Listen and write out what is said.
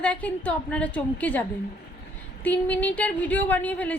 দেখেন তো আপনারা চমকে যাবেন। 3 মিনিটের ভিডিও বানিয়ে ফেলেছি।